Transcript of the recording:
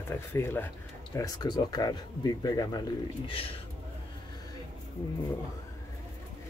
Féle eszköz, akár big bag emelő is. No.